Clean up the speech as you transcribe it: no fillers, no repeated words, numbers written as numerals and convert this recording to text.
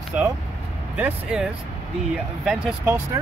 So, this is the Ventus poster.